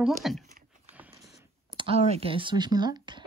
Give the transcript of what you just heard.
1. All right, guys, wish me luck.